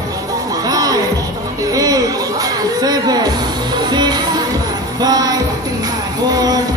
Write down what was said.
9, 8, 7, 6, 5, 4.